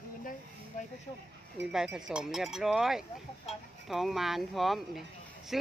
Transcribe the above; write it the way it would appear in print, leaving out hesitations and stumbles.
คืนได้ มีใบผสม มีใบผสมเรียบร้อย ท้องมานพร้อมนี่